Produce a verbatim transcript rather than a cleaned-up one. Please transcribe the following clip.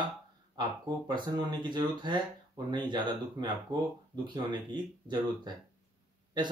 आपको प्रसन्न होने की जरूरत है और नहीं ज़्यादा दुख में आपको दुखी होने की जरूरत है। ऐसा।